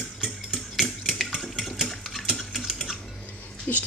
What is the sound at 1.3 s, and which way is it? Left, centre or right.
Stir, centre.